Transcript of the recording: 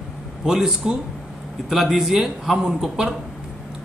Police को इतला दीजिए, हम उनको ऊपर।